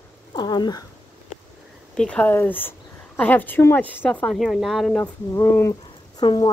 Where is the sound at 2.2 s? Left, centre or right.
Left.